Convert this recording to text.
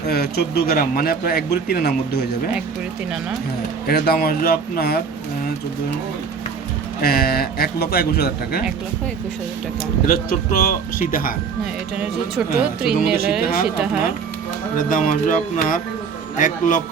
14 গ্রাম, মানে আপনার 1 ভরি 3 আনার মধ্যে হয়ে যাবে। 1 ভরি 3 আনা। হ্যাঁ, এটার দাম আসবে আপনার 14, 1,21,000 টাকা। 1,21,000 টাকা। এটা ছোট্ট সীতাহার। হ্যাঁ, এটা হচ্ছে ছোট হ্যাঁ, ছোটোর মধ্যে ত্রিনেলের সীতাহার। সীতাহার। এটার দাম আসবে আপনার 1 লক্ষ।